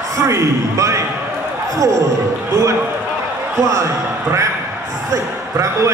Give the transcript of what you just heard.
3 3 4 4 5 5 6 6.